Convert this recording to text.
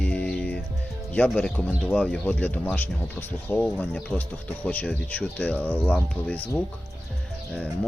І я би рекомендував його для домашнього прослуховування. Просто хто хоче відчути ламповий звук.